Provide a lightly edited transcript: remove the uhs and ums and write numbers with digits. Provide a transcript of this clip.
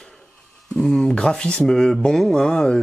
Graphisme bon, hein,